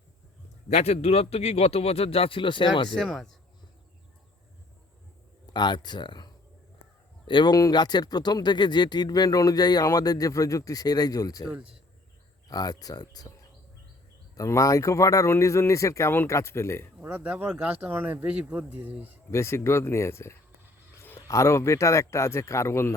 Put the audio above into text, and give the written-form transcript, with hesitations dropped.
গাছের দূরত্ব কি গত বছর যা ছিল সেম আছে? সেম আছে। আচ্ছা, এবং গাছের প্রথম থেকে যে ট্রিটমেন্ট অনুযায়ী আমাদের যে প্রযুক্তি সেটাই চলছে। চলছে। আচ্ছা আচ্ছা, তা মাইক্রোফাড আর 19-19-এর কেমন কাজ পেলে? ওরা দেওয়ার গাছটা মানে বেশি গ্রোথ দিয়েছে বেশি। বেশি গ্রোথ নিয়েছে। আরও বেটার একটা আছে কার্বন।